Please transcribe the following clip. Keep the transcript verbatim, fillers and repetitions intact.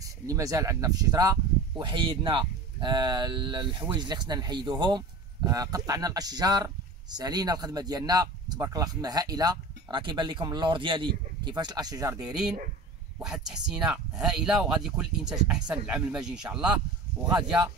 اللي مازال عندنا في الشجرة، وحيدنا آه الحوايج اللي خصنا نحيدوهم، آه قطعنا الأشجار، سالينا الخدمة ديالنا. تبارك الله خدمة هائلة. راه كيبان لكم اللور ديالي كيفاش الأشجار دايرين، واحد التحسينه هائلة، وغادي يكون الإنتاج أحسن العام الماجي ان شاء الله، وغاديه.